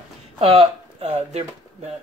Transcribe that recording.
They're